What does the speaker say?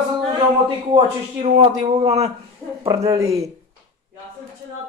Jsem udělal matiku a češtinu a ty vole, ne, prdeli. Já jsem včera.